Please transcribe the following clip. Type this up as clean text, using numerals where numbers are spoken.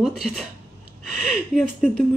Я всегда думаю,